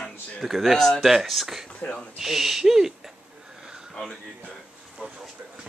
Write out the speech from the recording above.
Look at this desk. Put it on the table. Shit. I'll let you do it. I'll drop it.